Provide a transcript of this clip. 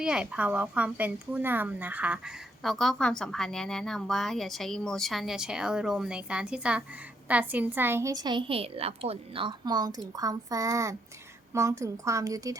ใหญ่ภาวะความเป็นผู้นำนะคะแล้วก็ความสัมพันธ์เนี้ยแนะนำว่าอย่าใช้ emotion อย่าใช้อารมณ์ในการที่จะตัดสินใจให้ใช้เหตุและผลเนาะมองถึงความแฟร์ มองถึงความยุติธรรม